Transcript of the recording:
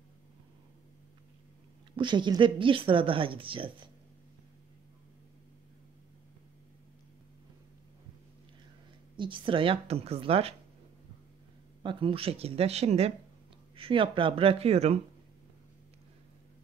Bu şekilde bir sıra daha gideceğiz. İki sıra yaptım kızlar. Bakın bu şekilde. Şimdi şu yaprağı bırakıyorum.